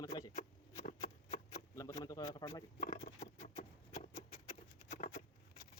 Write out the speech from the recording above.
Naman to guys eh. Malambot naman to ka farm life eh.